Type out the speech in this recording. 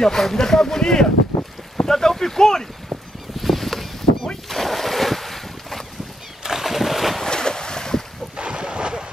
Rapaz, ainda tá agonia. Já tá o picuri. Ui.